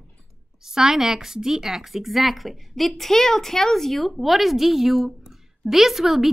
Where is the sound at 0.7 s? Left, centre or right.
Centre.